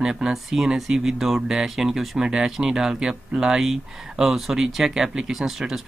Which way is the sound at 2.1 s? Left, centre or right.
Centre.